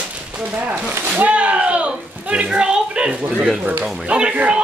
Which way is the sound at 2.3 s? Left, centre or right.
Centre.